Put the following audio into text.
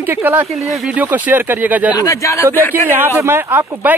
इनके कला के लिए वीडियो को शेयर करिएगा जरूर। तो देखिए यहाँ पे मैं आपको बैक।